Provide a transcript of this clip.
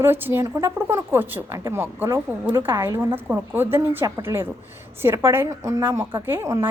వచ్చినాయి అనుకుంటే అప్పుడు కొనుక్కోవచ్చు. అంటే మొగ్గలో పువ్వులు కాయలు ఉన్నది కొనుక్కోవద్దని నేను చెప్పట్లేదు. సిరపడే ఉన్న మొక్కకి.